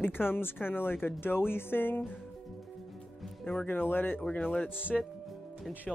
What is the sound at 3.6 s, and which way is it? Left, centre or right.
Speech, left.